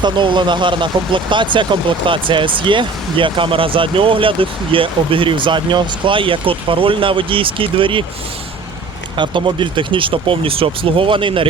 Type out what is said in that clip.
Встановлена гарна комплектація, комплектація SE, є камера заднього огляду, є обігрів заднього скла, є код-пароль на водійській двері. Автомобіль технічно повністю обслугований.